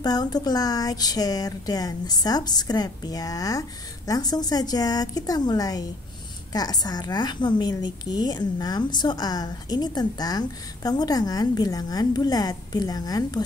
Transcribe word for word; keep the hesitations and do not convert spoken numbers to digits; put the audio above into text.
Lupa untuk like, share, dan subscribe ya. Langsung saja kita mulai. Kak Sarah memiliki enam soal. Ini tentang pengurangan bilangan bulat, bilangan positif.